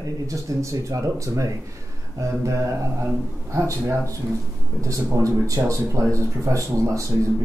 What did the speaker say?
It just didn't seem to add up to me. And I'm actually a bit disappointed with Chelsea players as professionals last season.